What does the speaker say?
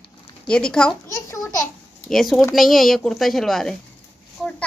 ये दिखाओ। ये सूट है। ये सूट नहीं है, ये कुर्ता शलवार है। कुर्ता।